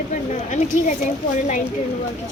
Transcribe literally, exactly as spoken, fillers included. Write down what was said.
না, আমি ঠিক আছে, আমি পরে লাইন টেনে নেবো আর কিছু।